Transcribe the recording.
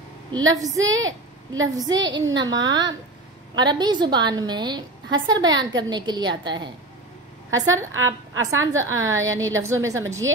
लफ्ज़ इन्नमा अरबी ज़ुबान में हसर बयान करने के लिए आता है। हसर आप आसान यानी लफ्ज़ों में समझिए।